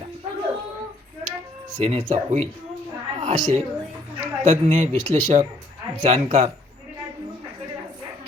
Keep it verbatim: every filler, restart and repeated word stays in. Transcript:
सेनेचा होईल, असे तज्ज्ञ, विश्लेषक, जाणकार.